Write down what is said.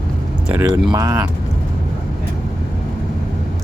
เจริญมาก